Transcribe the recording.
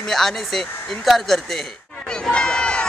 में आने से इनकार करते हैं।